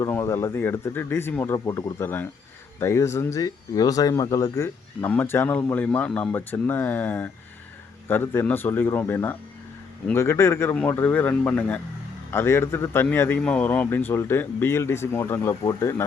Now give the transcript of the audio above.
எல்லாத்தையும் எடுத்துகிட்டு டிசி மோட்டரை போட்டு கொடுத்துட்றாங்க. தயவு செஞ்சு விவசாய மக்களுக்கு நம்ம சேனல் மூலிமா நம்ம சின்ன கருத்து என்ன சொல்லிக்கிறோம் அப்படின்னா, உங்கள்கிட்ட இருக்கிற மோட்டரவே ரன் பண்ணுங்கள். அதை எடுத்துகிட்டு தண்ணி அதிகமாக வரும் அப்படின்னு சொல்லிட்டு பிஎல்டிசி மோட்டருங்களை போட்டு.